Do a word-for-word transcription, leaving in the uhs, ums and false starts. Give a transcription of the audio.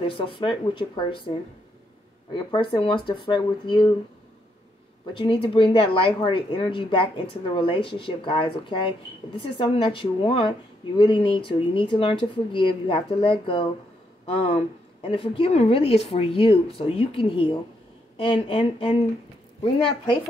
So flirt with your person. Or your person wants to flirt with you. But you need to bring that lighthearted energy back into the relationship, guys, okay? If this is something that you want, you really need to. You need to learn to forgive. You have to let go. Um, and the forgiving really is for you, so you can heal. And, and, and bring that playful